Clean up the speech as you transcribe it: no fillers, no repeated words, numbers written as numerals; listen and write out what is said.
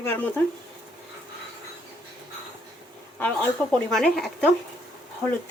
এবার মতন আর অল্প পরিমাণে একদম হলুদ।